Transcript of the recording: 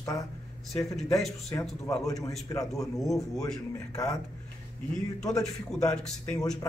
Cerca de 10% do valor de um respirador novo hoje no mercado e toda a dificuldade que se tem hoje para